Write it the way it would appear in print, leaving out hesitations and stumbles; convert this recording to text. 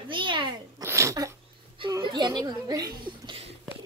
The end. The ending was very.